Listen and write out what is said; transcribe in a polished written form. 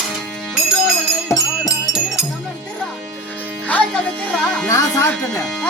நான் சாப்பிட்டேன்.